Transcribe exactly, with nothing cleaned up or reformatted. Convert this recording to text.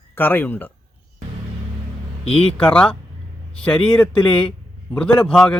കറയുണ്ട്. ഈ കറ ശരീരത്തിലെ മൃദുലഭാഗ.